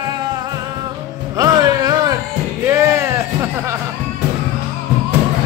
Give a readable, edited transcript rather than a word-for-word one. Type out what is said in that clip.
Honey, honey, yeah.